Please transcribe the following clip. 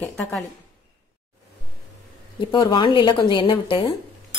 தக்காளி. இப்போ ஒரு வாணலியில் கொஞ்சம் எண்ணெய் விட்டு.